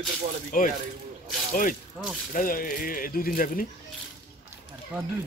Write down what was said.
ওই ওই, এটা 2 দিন যাবি নি?